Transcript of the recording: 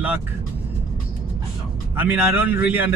Luck. I mean, I don't really understand.